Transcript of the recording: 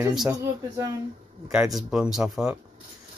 Himself. Blew up his own. The guy just blew himself up.